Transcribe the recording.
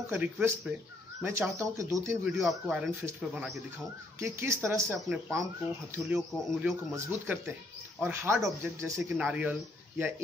का रिक्वेस्ट पे मैं चाहता हूं कि 2-3 वीडियो आपको आयरन फिस्ट पे बना के दिखाऊं कि किस तरह से अपने पाम को, हथेलियों को, उंगलियों को मजबूत करते हैं और हार्ड ऑब्जेक्ट जैसे कि नारियल या।